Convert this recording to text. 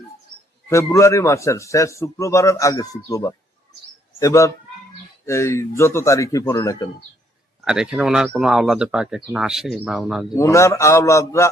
ফেব্রুয়ারি মাসের শেষ শুক্রবারের আগে শুক্রবার। এবার এই যত তারিখই পড়ে না কেন। আর এখানে ওনার কোনো আওলাদে পাক এখন আসে বা ওনার আওলাদরা?